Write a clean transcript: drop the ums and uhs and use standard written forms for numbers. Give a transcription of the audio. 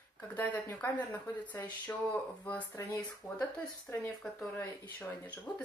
Когда этот newcomer находится еще в стране исхода, то есть в стране, в которой еще они живут.